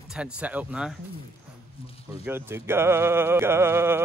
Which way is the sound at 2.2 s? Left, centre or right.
Centre.